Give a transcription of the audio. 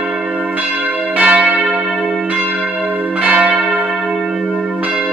(no speech)